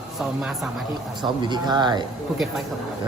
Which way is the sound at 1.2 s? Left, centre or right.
Centre.